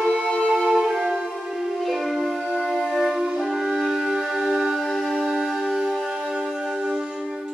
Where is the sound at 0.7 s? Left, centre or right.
Centre.